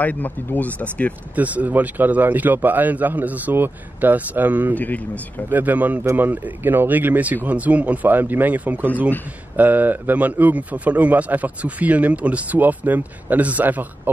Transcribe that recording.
Beiden macht die Dosis das Gift. Das wollte ich gerade sagen. Ich glaube, bei allen Sachen ist es so, dass die Regelmäßigkeit. Wenn man genau regelmäßiger Konsum und vor allem die Menge vom Konsum, wenn man von irgendwas einfach zu viel nimmt und es zu oft nimmt, dann ist es einfach auch.